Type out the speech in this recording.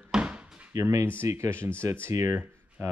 Your main seat cushion sits here.